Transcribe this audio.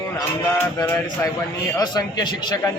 आमदार दराडे साहेबांनी असंख्य शिक्षकांचे.